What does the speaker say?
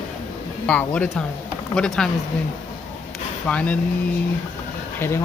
Wow, what a time. What a time it's been. Finally heading.